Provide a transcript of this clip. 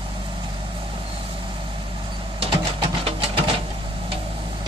(no speech)